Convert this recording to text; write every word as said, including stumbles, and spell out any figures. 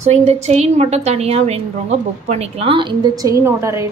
So இந்த chain மட்டும் தனியாக வேணுன்றவங்க புக் பண்ணிக்கலாம். இந்த செயினோட ரேட்.